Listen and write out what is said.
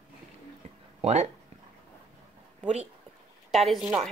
What? What do you... That is not